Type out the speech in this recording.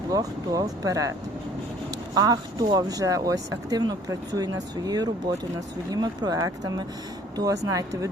Блог, то вперед. А хто вже ось активно працює над своєю роботою, над своїми проектами, то, знаєте, ви.